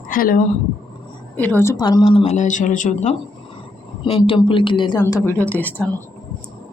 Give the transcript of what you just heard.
Hello, ఈరోజు పరమాన్నం ఎలా చేయాలో చూద్దాం. నేను టెంపుల్కి వెళ్ళేది అంత వీడియో తీస్తాను.